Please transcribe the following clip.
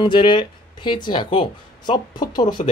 황제를 폐지하고 서포터로서.